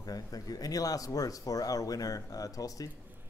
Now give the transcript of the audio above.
Okay, thank you. Any last words for our winner, Tolsty?